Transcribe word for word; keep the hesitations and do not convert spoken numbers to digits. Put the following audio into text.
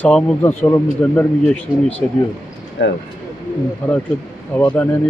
Sağımızdan solumuzdan mermi geçtiğini hissediyorum. Evet. Paraşüt havadan iniyor.